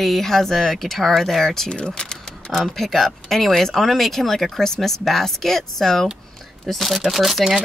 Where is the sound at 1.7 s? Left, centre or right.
Left.